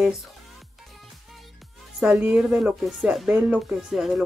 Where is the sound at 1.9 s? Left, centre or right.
Centre.